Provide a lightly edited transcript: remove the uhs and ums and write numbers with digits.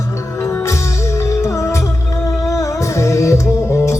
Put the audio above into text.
ที่โอ